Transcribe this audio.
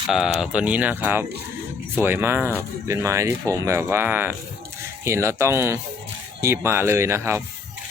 ตัวนี้นะครับ สวยมากเป็นไม้ที่ผมแบบว่า เห็นแล้วต้อง หยิบมาเลยนะครับ